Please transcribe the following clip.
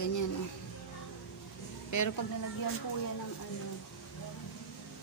Ganyan, oh. Pero pag nalagyan po yan ng ano,